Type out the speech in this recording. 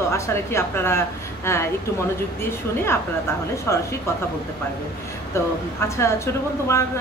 আশা রাখি আপনারা একটু মনোযোগ দিয়ে শুনে আপনারা তাহলে সরাসরি কথা বলতে পারবেন। তো আচ্ছা ছোট বোন, তোমার